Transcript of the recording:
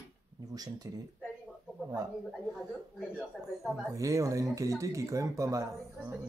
Niveau chaîne télé. Voilà. Vous voyez, on a une qualité qui est quand même pas mal. Hein.